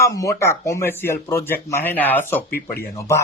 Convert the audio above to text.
મોટા કોમર્શિયલ પ્રોજેક્ટમાં હે ને આ અશોક પીપળિયાનો ભાગ.